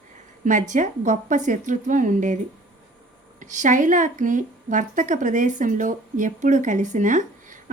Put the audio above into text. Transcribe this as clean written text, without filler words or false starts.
మధ్య గొప్ప శత్రుత్వం ఉండేది. షైలాక్ని వర్తక ప్రదేశంలో ఎప్పుడు కలిసినా.